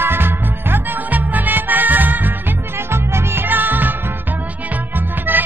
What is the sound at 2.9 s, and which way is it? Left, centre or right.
Music, right.